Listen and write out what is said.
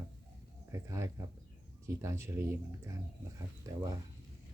คล้ายๆกับคีตาญชลีเหมือนกันนะครับ แต่ว่า